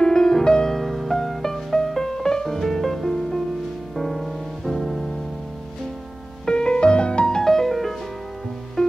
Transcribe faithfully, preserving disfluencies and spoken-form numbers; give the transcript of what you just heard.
(no speech)